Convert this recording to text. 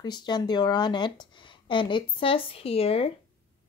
Christian Dior on it, and it says here,